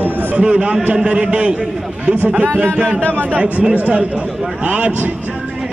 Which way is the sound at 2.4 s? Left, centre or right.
Right.